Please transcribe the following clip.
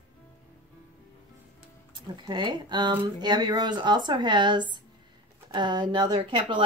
Okay, Abbey Rose also has another capital.